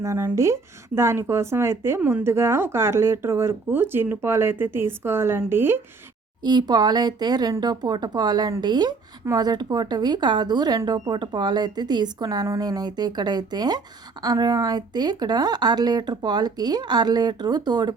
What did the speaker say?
అండి. దానికోసం అయితే ముందుగా ఒక అర లీటర్ వరకు జున్ను పాలు అయితే తీసుకోవాలండి. ఈ పాలు అయితే రెండో పూట పాలండి, మొదటి పూటవి కాదు, రెండో పూట పాలు అయితే తీసుకున్నాను నేనైతే. ఇక్కడైతే ఇక్కడ అర లీటర్ పాలకి అర లీటరు తోడు.